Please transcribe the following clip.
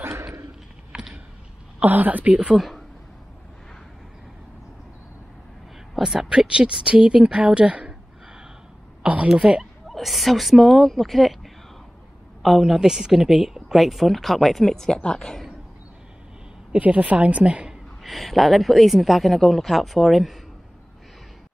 Oh, that's beautiful. What's that? Pritchard's teething powder. Oh, I love it. It's so small. Look at it. Oh no, this is going to be great fun. I can't wait for Mick to get back. If he ever finds me. Let me put these in my bag and I'll go and look out for him.